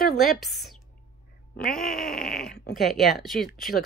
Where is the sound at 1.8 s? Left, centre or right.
Left.